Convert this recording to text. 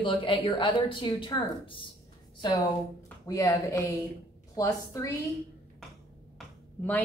Look at your other two terms. So we have a plus 3,